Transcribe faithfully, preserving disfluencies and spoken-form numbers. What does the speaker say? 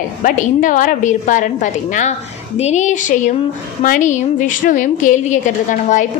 But இந்த வாரம் அப்படி இருப்பாருன்னு பார்த்தீங்கன்னா தினேஷையும் மணியும் விஷ்ணுவையும் கேள்வி கேட்கறதுக்கான வாய்ப்பு.